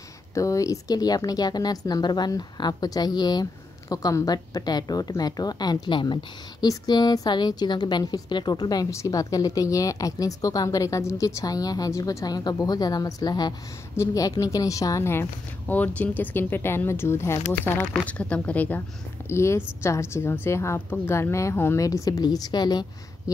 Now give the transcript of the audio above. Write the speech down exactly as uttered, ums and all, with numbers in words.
तो इसके लिए आपने क्या करना है, नंबर वन आपको चाहिए cucumber, potato, tomato and lemon। इसके सारे चीज़ों के बेनिफिट्स, पहले टोटल बेनिफिट्स की बात कर लेते हैं। ये एक्निस को काम करेगा, जिनकी छाइयाँ हैं, जिनको छाइयों का बहुत ज़्यादा मसला है, जिनके एक्ने के निशान हैं और जिनके स्किन पे टैन मौजूद है, वो सारा कुछ ख़त्म करेगा। ये चार चीज़ों से आप घर में होममेड इसे ब्लीच कह लें।